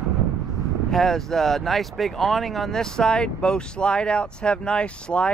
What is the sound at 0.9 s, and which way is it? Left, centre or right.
Speech, centre.